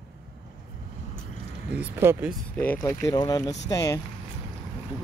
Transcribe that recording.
These puppies, they act like they don't understand.